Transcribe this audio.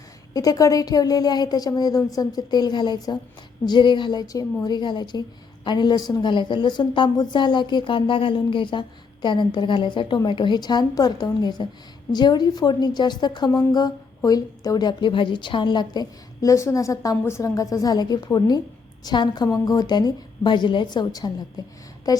इथे कढई ठेवलेली आहे, त्याच्यामध्ये 2 चमचे तेल घालायचं, जिरे घालायचे, मोहरी घालायची आणि लसूण घालायचं. लसूण तांबूस झाला की कांदा घालून घ्यायचा, त्यानंतर घालायचा टोमॅटो. हे छान परतवून घ्यायचं. जेवढी फोडणी जास्त खमंग होईल तेवढी आपली भाजी छान लागते. लसूण असा तांबूस रंगाचा झाला की फोडणी छान खमंग होते आणि भाजीला चव छान लागते.